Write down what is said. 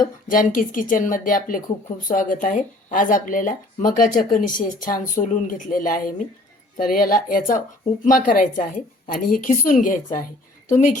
जानकीज किचनमध्ये आपले खूप खूप स्वागत आहे. आज आपल्याला मकाच्या कणिसे छान सोलून घेतलेलं आहे मी. तर याचा उपमा करायचा आहे आणि हे खिसून घ्यायचं आहे. तुम्ही.